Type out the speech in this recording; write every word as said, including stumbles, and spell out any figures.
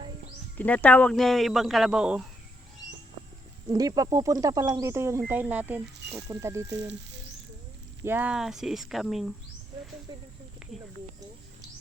Tinatawag niya yung ibang kalabaw, oh. Hindi pa, pupunta pa lang dito yun. Hintayin natin. Pupunta dito yun. Yeah, she is coming. Wala tayong pwedeng sungkitin na buko.